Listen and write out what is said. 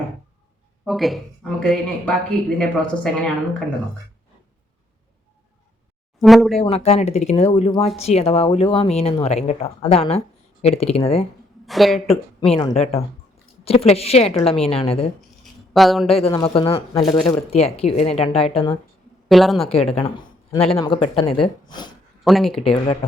Okay, നമുക്ക് ഇനി ബാക്കി ഇതിന്റെ പ്രോസസ്സ് എങ്ങനെയാണെന്ന് കണ്ടു നോക്കാം. നമ്മളിവിടെ ഉണക്കാൻ എടുത്തിരിക്കുന്നത് ഉലുവാച്ചി അഥവാ ഉലുവ മീനെന്ന് പറയും കേട്ടോ. അതാണ് എടുത്തിരിക്കുന്നത്. 8 മീനുണ്ട് കേട്ടോ. ഇച്ചിരി ഫ്ലഷി ആയിട്ടുള്ള മീനാണിത്. അപ്പോൾ അതുകൊണ്ട് ഇത് നമുക്കൊന്ന് നല്ലതുപോലെ വൃത്തിയാക്കി ഇതിനെ രണ്ടായിട്ടൊന്ന് പിളർന്നൊക്കെ എടുക്കണം. എന്നാലേ നമുക്ക് പെട്ടെന്ന് ഇത് ഉണങ്ങി കിട്ടുകയുള്ളൂ കേട്ടോ.